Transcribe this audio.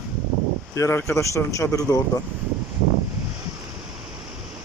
Diğer arkadaşların çadırı da orada.